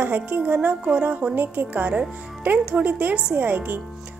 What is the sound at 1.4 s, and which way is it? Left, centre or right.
A woman's voice, right.